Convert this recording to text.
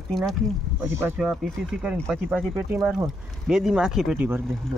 નાખી પછી પાછું આ પીસીસી કરીને પછી પાછી પેટી મારવું, 2 દીમાં આખી પેટી ભરી દે.